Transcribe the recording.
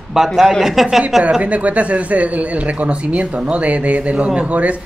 Batalla. Sí, pero a fin de cuentas es el reconocimiento, ¿no? De los mejores.